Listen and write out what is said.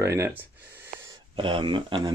Drain it, and then